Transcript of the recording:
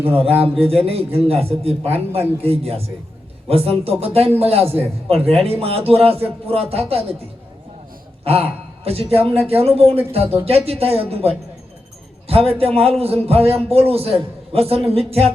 રામ રેજે નહીં, ગંગા સતી પાનબાન કહી ગયા છે. વસંત તો બધાને મળ્યા છે, પણ રેણીમાં અધૂરા છે, પૂરા થતા નથી. હા, પછી કે અમને કે અનુભવ નથી થતો. ક્યાંથી થાય અનુભવ? ફાવે તેમ હાલવું છે ને ફાવે એમ બોલવું છે. વસન મિથ્યા.